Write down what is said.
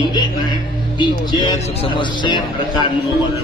Indik nah, icén resep rekan.